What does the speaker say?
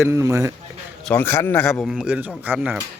มือสองคันนะครับผม มื้ออื่นสองคันนะครับ